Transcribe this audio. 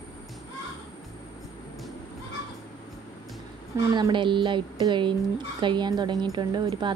അങ്ങനെ നമ്മുടെ എല്ലാം ഇട്ട് കഴിയാൻ തുടങ്ങിയിട്ടുണ്ട്. ഒരു